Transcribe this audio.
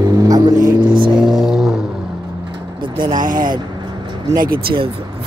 I really hate to say that. But then I had negative